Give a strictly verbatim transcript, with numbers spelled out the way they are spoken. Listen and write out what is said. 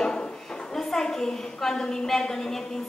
Lo sai che quando mi immergo nei miei pensieri